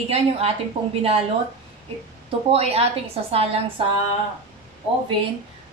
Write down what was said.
Yung ating pong binalot. Ito po ay ating isasalang sa oven.